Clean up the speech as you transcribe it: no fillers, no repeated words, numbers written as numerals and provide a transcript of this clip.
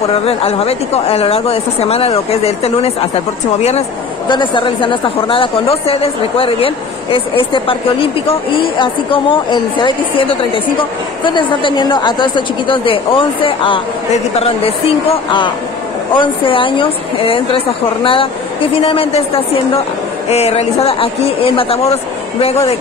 Por orden alfabético a lo largo de esta semana, lo que es de este lunes hasta el próximo viernes, donde está realizando esta jornada con dos sedes, recuerde bien, es este Parque Olímpico y así como el CBTis 135, donde se están teniendo a todos estos chiquitos de 5 a 11 años dentro de esta jornada que finalmente está siendo realizada aquí en Matamoros, luego de